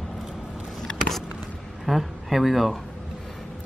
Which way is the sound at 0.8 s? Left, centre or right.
Centre.